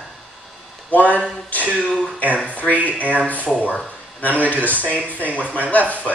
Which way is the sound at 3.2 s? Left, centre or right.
Left.